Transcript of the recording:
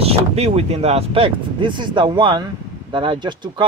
Should be within the aspect. This is the one that I just took